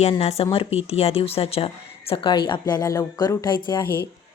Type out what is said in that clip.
यांना समर्पित या दिवसाच्या सकाळी आपल्याला लवकर उठायचे आहे.